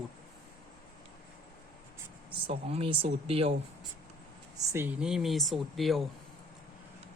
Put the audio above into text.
ตร 2มีสูตรเดียว 4นี่มีสูตรเดียว